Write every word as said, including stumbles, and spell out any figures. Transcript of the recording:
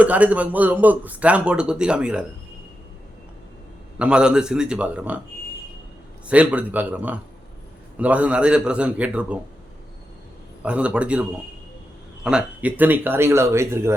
காரியத்தை பார்க்கும்போது ரொம்ப ஸ்டாம்ப் போட்டு குத்தி காமிக்கிறாரு. நம்ம அதை வந்து சிந்திச்சு பார்க்குறோமா, செயல்படுத்தி பார்க்குறோமா? அந்த வசனம் நிறைய பிரசங்கம் கேட்டிருப்போம், வசனத்தை படிச்சிருப்போம். ஆனால் இத்தனை காரியங்களை அவர் வைத்திருக்கிறார்.